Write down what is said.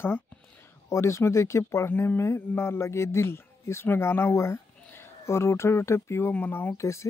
था। और इसमें देखिए पढ़ने में ना लगे दिल, इसमें गाना हुआ है। और रूठे रूठे पीओ मनाओ कैसे।